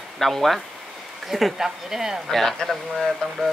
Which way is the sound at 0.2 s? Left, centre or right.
Centre.